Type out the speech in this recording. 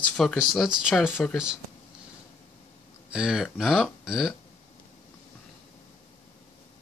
Let's focus. Let's try to focus. There. No.